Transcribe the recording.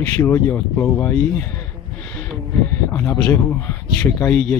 Další lodě odplouvají a na břehu čekají děti.